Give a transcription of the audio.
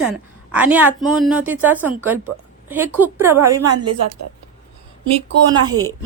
आणि आत्मोन्नतीचा संकल्प हे खूप प्रभावी मानले जातात. मी कोण आहे?